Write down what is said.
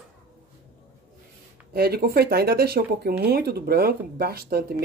De confeitar. Ainda deixei um pouquinho muito do branco, bastante.